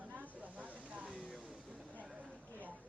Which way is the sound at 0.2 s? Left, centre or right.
Right.